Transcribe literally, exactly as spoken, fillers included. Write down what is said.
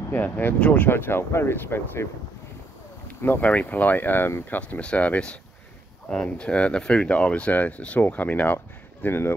Yeah, uh, the George Hotel, very expensive, not very polite um, customer service, and uh, the food that I was uh, saw coming out didn't look.